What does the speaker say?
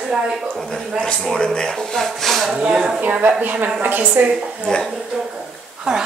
There's more in there. Yeah, but we haven't. Okay, so Yeah. All right.